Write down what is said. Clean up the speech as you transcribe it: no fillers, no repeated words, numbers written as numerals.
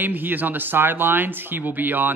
He is on the sidelines. He will be on